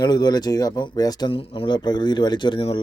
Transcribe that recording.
നിങ്ങൾ ഇതുപോലെ ചെയ്യുക. അപ്പം വേസ്റ്റൊന്നും നമ്മൾ പ്രകൃതിയിൽ വലിച്ചെറിഞ്ഞെന്നുള്ള.